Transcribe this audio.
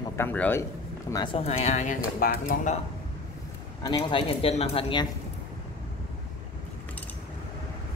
150, mã số 2A nha, gồm ba cái món đó. Anh em có thể nhìn trên màn hình nha.